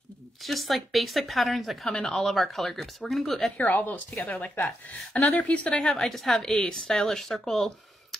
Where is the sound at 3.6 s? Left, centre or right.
Left.